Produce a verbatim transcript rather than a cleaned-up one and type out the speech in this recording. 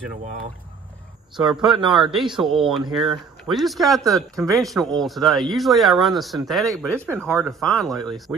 In a while. So we're putting our diesel oil in here. We just got the conventional oil today. Usually I run the synthetic, but it's been hard to find lately. We